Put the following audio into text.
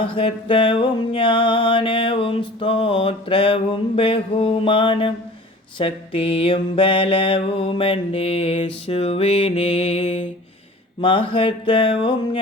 മഹത്വവും ജ്ഞാനവും സ്തോത്രവും ബഹുമാനം ശക്തിയും ബലവും എന്നേശുവിനെ. മഹത്വവും.